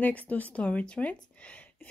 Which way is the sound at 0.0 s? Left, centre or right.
Centre.